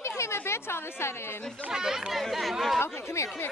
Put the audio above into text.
Became a bitch all of a sudden. Okay, come here, come here.